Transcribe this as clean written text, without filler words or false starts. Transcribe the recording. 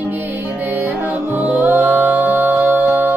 Derramou.